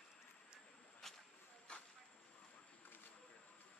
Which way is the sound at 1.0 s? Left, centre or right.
Centre.